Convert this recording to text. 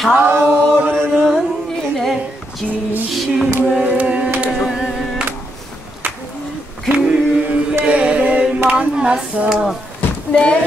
타오르는 님의 진심을 그대를 만나서 내.